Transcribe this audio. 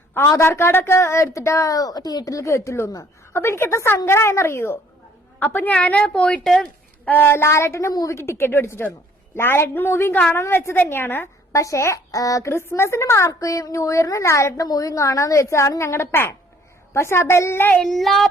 ആധാർ കാർഡൊക്കെ എടുത്തിട്ട് തിയേറ്ററിൽ കയറ്റുള്ളൂ എന്ന്. അപ്പൊ എനിക്ക് എത്ര സങ്കടമായെന്നറിയോ? അപ്പൊ ഞാന് പോയിട്ട് ലാലേട്ടന്റെ മൂവിക്ക് ടിക്കറ്റ് മേടിച്ചിട്ട് വന്നു. ലാലേട്ടന്റെ മൂവിയും കാണാന്ന് വെച്ച് തന്നെയാണ്. പക്ഷേ ക്രിസ്മസിന് മാർക്കോയും ന്യൂ ഇയറിന് ലാലേട്ടന്റെ മൂവിയും കാണാന്ന് വെച്ചതാണ് ഞങ്ങളുടെ പ്ലാൻ. പക്ഷെ അതെല്ലാം എല്ലാ